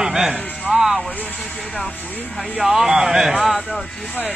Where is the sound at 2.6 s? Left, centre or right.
Centre.